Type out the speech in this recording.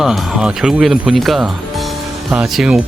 결국에는 보니까 지금.